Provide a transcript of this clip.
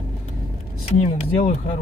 Снимок сделаю хороший.